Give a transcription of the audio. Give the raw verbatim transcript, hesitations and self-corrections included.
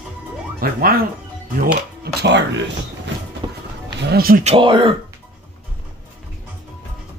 Like, why don't... You know what? I'm tired of this. I'm honestly tired.